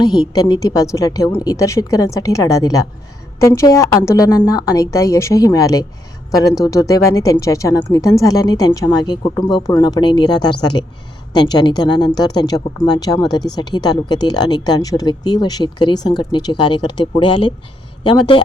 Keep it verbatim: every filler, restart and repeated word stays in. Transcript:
त्यांनी ती बाजूला ठेवून इतर शेतकऱ्यांसाठी लढा दिला. त्यांच्या या आंदोलनांना अनेकदा यशही मिळाले, परंतु दुर्दैवाने त्यांचे अचानक निधन झाल्याने त्यांच्या मागे कुटुंब पूर्णपणे निराधार झाले. त्यांच्या निधनानंतर त्यांच्या कुटुंबाच्या मदतीसाठी तालुक्यातील अनेक दानशूर व्यक्ती व शेतकरी संघटनेचे कार्यकर्ते पुढे आलेत. यामध्ये.